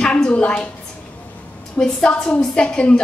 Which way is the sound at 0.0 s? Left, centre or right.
Centre.